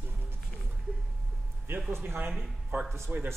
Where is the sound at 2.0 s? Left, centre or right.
Right.